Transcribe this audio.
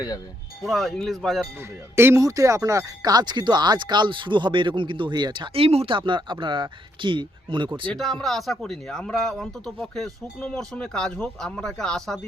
যাবে। পুরো ইংলিশ বাজার ডুবে যাবে। এই মুহূর্তে আপনার কাজ কিন্তু আজকাল শুরু হবে এরকম কিন্তু হয়ে যাচ্ছে। এই মুহূর্তে আপনারা কি মনে করছেন? এটা আমরা আশা করিনি। আমরা অন্তত পক্ষে শুকনো মরশুমে কাজ হোক, আমরা আশা।